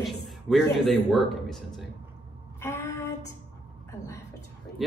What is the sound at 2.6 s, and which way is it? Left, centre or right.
Speech, centre.